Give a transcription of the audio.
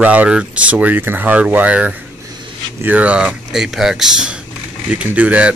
Router so where you can hardwire your Apex. You can do that.